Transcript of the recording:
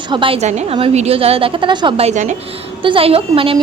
সবাই জানে, আমার ভিডিও যারা দেখে তারা সবাই জানে। তো যাই হোক, মানে আমি।